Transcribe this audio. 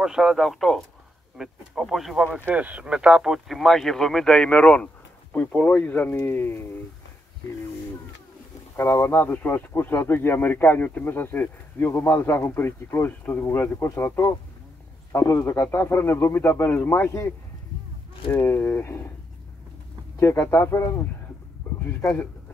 1948, όπως είπαμε χθες, μετά από τη μάχη 70 ημερών που υπολόγιζαν οι καραβανάδες του αστικού στρατού και οι Αμερικάνοι ότι μέσα σε 2 εβδομάδες θα έχουν περικυκλώσει το δημοκρατικό στρατό, αυτό δεν το κατάφεραν. 70 μέρες μάχη και κατάφεραν φυσικά.